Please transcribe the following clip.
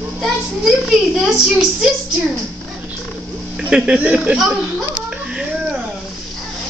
That's Nippy. That's your sister. Uh-huh. Yeah.